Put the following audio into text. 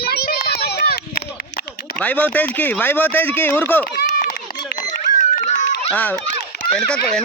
వైభవ్ తేజ్కి, వైభవ్ తేజ్కి ఊరుకో. వెనకకు.